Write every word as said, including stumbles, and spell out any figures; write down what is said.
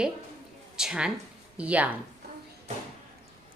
छान यार्न.